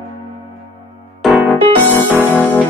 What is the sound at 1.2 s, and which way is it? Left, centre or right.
Keyboard, centre.